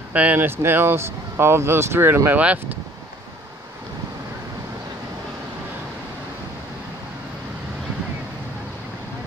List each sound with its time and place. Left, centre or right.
0.1 s speech: centre